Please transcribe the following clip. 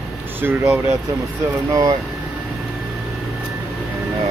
Shoot it over there to my solenoid. And